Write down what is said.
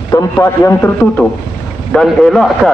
Tempat yang tertutup dan elakkan.